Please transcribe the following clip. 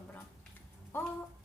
Dobra. O.